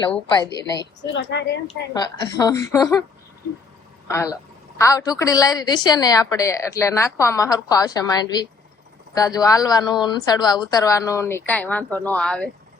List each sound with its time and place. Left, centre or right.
0.0 s a woman's voice: centre
1.1 s a woman's voice: left
1.6 s a woman's voice: centre
4.1 s a woman's voice: centre